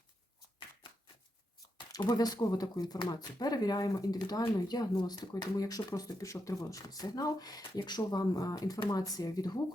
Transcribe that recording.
Обов'язково таку інформацію перевіряємо індивідуальною діагностикою, тому якщо просто пішов тривожний сигнал, якщо вам інформація відгукується,